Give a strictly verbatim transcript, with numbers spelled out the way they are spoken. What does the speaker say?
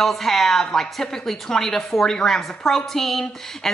Have like typically twenty to forty grams of protein, and